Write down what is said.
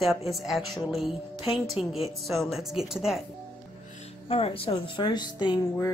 Step is actually painting it, so let's get to that. Alright, so the first thing we're